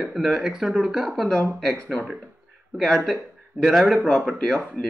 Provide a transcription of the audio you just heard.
എന്താ X not കൊടുക്കുക, അപ്പോൾ എന്താവും? എക്സ് not കിട്ടും. ഓക്കെ, അടുത്ത derived property of.